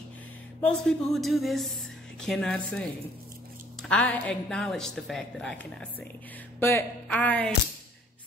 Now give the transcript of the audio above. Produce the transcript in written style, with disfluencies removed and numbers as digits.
Most people who do this cannot sing. I acknowledge the fact that I cannot sing, but I